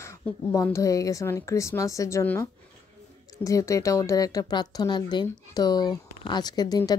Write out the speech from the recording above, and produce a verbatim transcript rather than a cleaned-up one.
বন্ধ হয়ে গেছে, মানে ক্রিসমাসের জন্য, যেহেতু এটা ওদের একটা প্রার্থনার দিন। তো আজকের দিনটা।